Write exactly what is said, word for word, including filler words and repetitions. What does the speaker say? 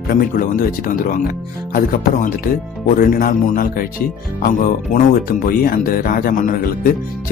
பிரமிட்குள்ளே வந்து வச்சுட்டு வந்துடுவாங்க. அதுக்கப்புறம் வந்துட்டு ஒரு ரெண்டு நாள் மூணு நாள் கழிச்சு அவங்க உணவு எடுத்துன்னு போய் அந்த ராஜா மன்னர்களுக்கு.